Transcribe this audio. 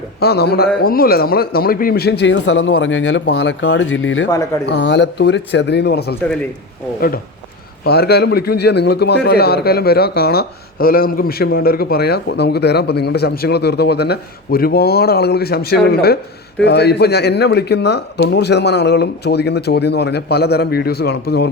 നമ്മുടെ ഒന്നുമില്ല, നമ്മളിപ്പോൾ ഈ മെഷീൻ ചെയ്യുന്ന സ്ഥലം എന്ന് പറഞ്ഞു കഴിഞ്ഞാൽ പാലക്കാട് ജില്ലയിൽ പാലക്കാട് ആലത്തൂര് ചെതലി എന്ന് പറഞ്ഞ സ്ഥലത്ത് ചെതലി. കേട്ടോ. അപ്പോൾ ആർക്കായാലും വിളിക്കുകയും ചെയ്യാം, നിങ്ങൾക്ക് മാത്രമല്ല ആർക്കായാലും വരാം, കാണാം. അതുപോലെ നമുക്ക് മെഷീൻ വേണ്ടവർക്ക് പറയാം, നമുക്ക് തരാം. അപ്പോൾ നിങ്ങളുടെ സംശയങ്ങൾ തീർത്ത പോലെ തന്നെ ഒരുപാട് ആളുകൾക്ക് സംശയങ്ങളുണ്ട്. ഇപ്പോൾ ഞാൻ എന്നെ വിളിക്കുന്ന 90% ആളുകളും ചോദിക്കുന്ന ചോദ്യം എന്ന് പറഞ്ഞാൽ പലതരം വീഡിയോസ് കാണും. ഇപ്പോൾ.